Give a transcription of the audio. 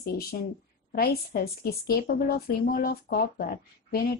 Rice husk is capable of removal of copper when it